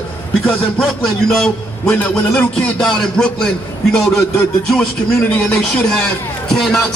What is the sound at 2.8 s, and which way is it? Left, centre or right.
Speech, centre.